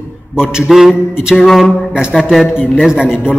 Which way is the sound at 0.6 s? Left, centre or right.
Centre.